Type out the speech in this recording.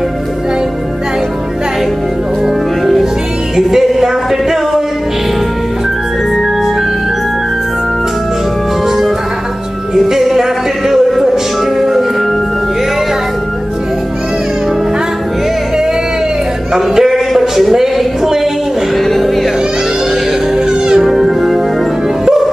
Thank you, thank you, thank you, Lord. You didn't have to do it. You didn't have to do it, but you did. I'm dirty, but you made me clean.